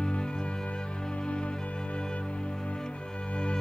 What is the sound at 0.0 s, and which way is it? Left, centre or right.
Music, left.